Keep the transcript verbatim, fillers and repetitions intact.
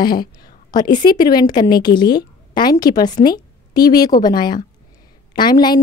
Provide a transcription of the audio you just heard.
है और इसे प्रिवेंट करने के लिए टाइम कीपर्स ने टीवीए को बनाया। टाइमलाइन।